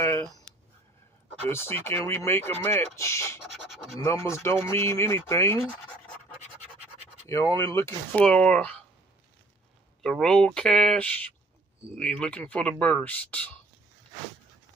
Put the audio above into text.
Let's see, can we make a match? Numbers don't mean anything. You're only looking for the roll cash. You ain't looking for the burst.